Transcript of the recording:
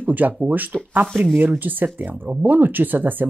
De agosto a 1º de setembro. A boa notícia da semana.